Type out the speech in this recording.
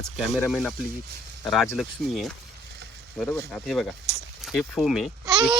Cameraman आपली राजलक्ष्मी आहे, बरोबर. आता हे बघा, हे फोम आहे. एक.